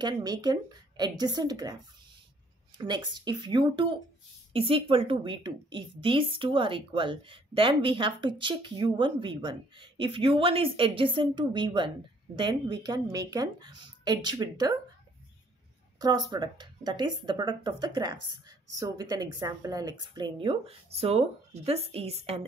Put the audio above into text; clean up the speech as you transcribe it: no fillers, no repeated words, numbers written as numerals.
Can make an adjacent graph. Next, if U2 is equal to V2, if these two are equal, then we have to check U1 V1. If U1 is adjacent to V1, then we can make an edge with the cross product, that is the product of the graphs. So with an example, I'll explain you. So this is an